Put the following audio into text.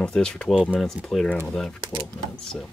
With this for 12 minutes and played around with that for 12 minutes. So.